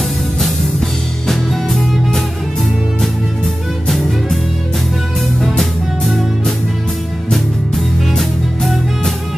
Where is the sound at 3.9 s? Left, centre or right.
Centre.